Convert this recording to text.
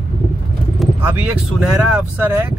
अभी एक सुनहरा अवसर है।